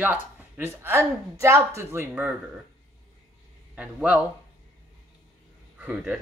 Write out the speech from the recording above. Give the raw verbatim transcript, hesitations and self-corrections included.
It is undoubtedly murder. And well, who did?